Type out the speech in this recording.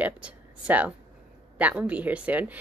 Shipped, so that will be here soon.